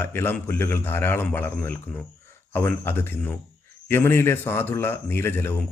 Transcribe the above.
ഇളം പുല്ലുകൾ ധാരാളം വളർന്നു നിൽക്കുന്നു. അവൻ അത് തിന്നു. യമുനയിലെ സ്വാദുള്ള നീലജലവും.